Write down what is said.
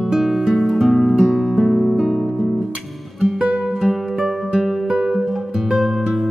(no speech)